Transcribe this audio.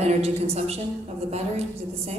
Energy consumption of the battery, is it the same?